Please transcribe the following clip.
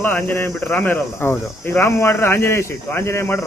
ಆಂಜನೇಯ ಬಿಟ್ಟರೆ ರಾಮ ಇರಲ್ಲ. ಹೌದು. ಈಗ ರಾಮ ಮಾಡ್ರೆ ಆಂಜನೇಯ ಸಿಟ್ಟು, ಆಂಜನೇಯ ಮಾಡ್ರೆ.